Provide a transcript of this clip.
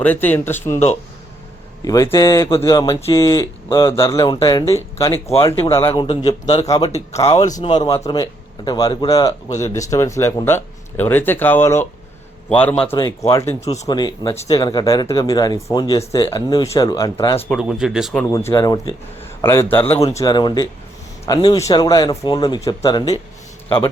ఎవరైతే ఇంట్రెస్ట్ ఉందో, ఇవైతే కొద్దిగా మంచి ధరలే ఉంటాయండి, కానీ క్వాలిటీ కూడా అలాగే ఉంటుందని చెప్తున్నారు. కాబట్టి కావాల్సిన వారు మాత్రమే, అంటే వారికి కూడా కొద్దిగా డిస్టర్బెన్స్ లేకుండా ఎవరైతే కావాలో వారు మాత్రమే ఈ క్వాలిటీని చూసుకొని నచ్చితే కనుక డైరెక్ట్గా మీరు ఆయనకి ఫోన్ చేస్తే అన్ని విషయాలు, ఆయన ట్రాన్స్పోర్ట్ గురించి, డిస్కౌంట్ గురించి కానివ్వండి, అలాగే ధరల గురించి కానివ్వండి, అన్ని విషయాలు కూడా ఆయన ఫోన్లో మీకు చెప్తారండి. కాబట్టి.